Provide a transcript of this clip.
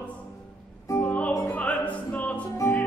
Thou canst not.